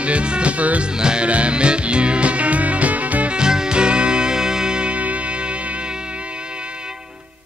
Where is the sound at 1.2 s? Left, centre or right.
Right.